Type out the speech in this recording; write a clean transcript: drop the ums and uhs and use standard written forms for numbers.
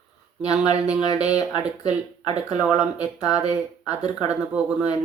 ഞങ്ങൾ നിങ്ങളുടെ അടുക്കലോളം എത്താതെ അതിർ കടന്നു പോകുന്നു.